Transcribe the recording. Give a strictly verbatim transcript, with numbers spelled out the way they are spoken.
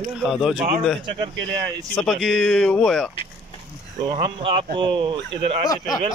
ها دا چې ګونده چکر کے لیے آئے اسی سپکی وایا۔ تو ہم آپ کو ادھر آنے پہ۔